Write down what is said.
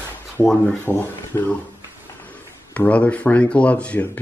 It's wonderful. Now, Brother Frank loves you.